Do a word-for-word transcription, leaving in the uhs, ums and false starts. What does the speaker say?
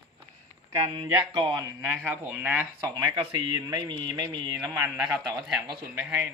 กันยกรนะครับผมนะสอง magazine ไม่มีไม่มีน้ำมันนะครับ แต่ว่าแถมกระสุนไปให้